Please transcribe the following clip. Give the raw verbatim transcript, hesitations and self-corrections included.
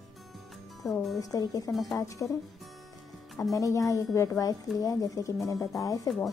तो इस तरीके से मसाज करें। अब मैंने यहाँ एक वेट वाइप्स लिया है, जैसे कि मैंने बताया इसे वॉश।